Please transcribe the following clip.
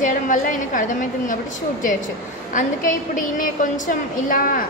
చేయడం వల్ల ఆయనకు అర్థమవుతుంది కాబట్టి షూట్ చేయొచ్చు. అందుకే ఇప్పుడు ఈయన కొంచెం ఇలా.